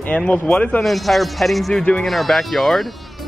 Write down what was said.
Animals, what is an entire petting zoo doing in our backyard?